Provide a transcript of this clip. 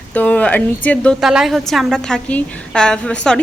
তো নিচের দোতলায় হচ্ছে আমরা থাকি, সরি।